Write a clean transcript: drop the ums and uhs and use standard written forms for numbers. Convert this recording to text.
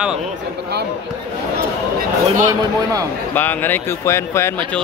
មួយមួយមួយមួយមក បាទថ្ងៃនេះគឺ fan មកចូល។